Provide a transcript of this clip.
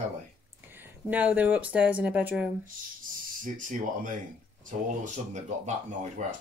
Telly? No, they were upstairs in a bedroom. See what I mean? So all of a sudden they've got that noise, whereas